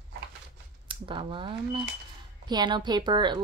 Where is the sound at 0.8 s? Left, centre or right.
Right.